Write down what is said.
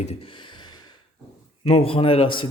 Novxanı ərazisidir.